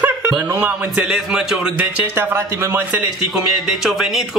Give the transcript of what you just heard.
Bă, nu m-am înțeles, mă, ce-o vrut. Deci ăștia, frate, mă înțeles, știi cum e? Deci au venit cu